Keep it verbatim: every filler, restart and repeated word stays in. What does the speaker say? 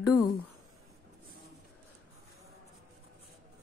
Do.